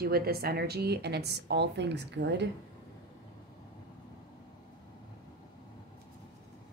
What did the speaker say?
Do with this energy, and it's all things good.